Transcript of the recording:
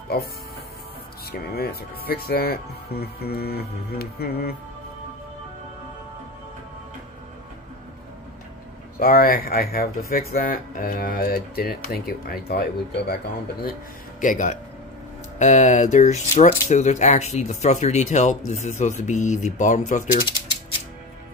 Just give me a minute so I can fix that. Sorry, I have to fix that. I didn't think it. I thought it would go back on, but didn't. Okay, got it. There's thrust. So there's actually the thruster detail. This is supposed to be the bottom thruster.